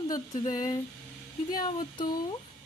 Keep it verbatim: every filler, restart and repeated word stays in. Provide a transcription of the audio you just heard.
ಒಂದು ಒತ್ತಿದೆ. ಇದ್ಯಾವ ಒತ್ತು?